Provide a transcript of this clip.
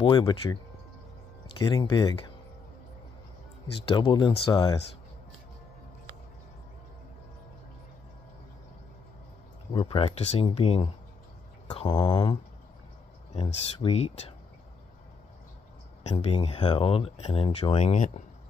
Boy, but you're getting big. He's doubled in size. We're practicing being calm and sweet and being held and enjoying it.